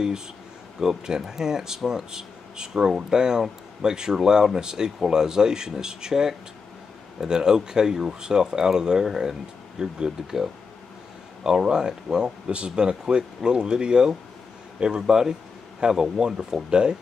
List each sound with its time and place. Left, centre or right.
0.7 s speech: centre